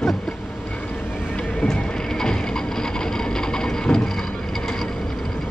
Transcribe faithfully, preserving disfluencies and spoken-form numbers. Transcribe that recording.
(no speech)